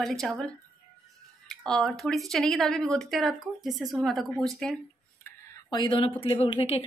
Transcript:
वाले चावल और थोड़ी सी चने की दाल भी भिगो देते हैं रात को, जिससे सुबह माता को पूजते हैं। और ये दोनों पुतले बोल रहे हैं कि।